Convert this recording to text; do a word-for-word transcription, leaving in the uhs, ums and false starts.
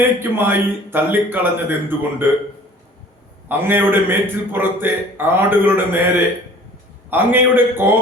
എന്നേക്കുമായി തള്ളിക്കളഞ്ഞതെന്തുകൊണ്ട്? അങ്ങയുടെ മേച്ചിൽപ്പുറത്തെ ആടുകളുടെ നേരെ അങ്ങയുടെ കോപം.